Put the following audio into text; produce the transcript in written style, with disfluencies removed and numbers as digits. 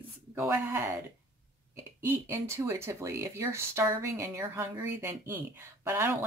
Go ahead. Eat intuitively. If you're starving and you're hungry, then eat. But I don't